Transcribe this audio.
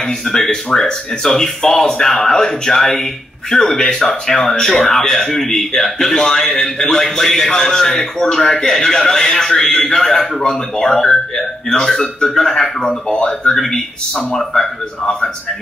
He's the biggest risk. And so he falls down. I like Ajayi purely based off talent and opportunity. Yeah, good line. And like Jay Cutler and a quarterback. Yeah, you got Landry. They're going to have to run the ball. Parker. Yeah, you know, so they're going to have to run the ball if they're going to be somewhat effective as an offense.